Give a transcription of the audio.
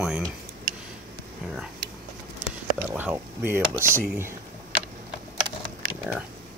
Here, that'll help be able to see. There.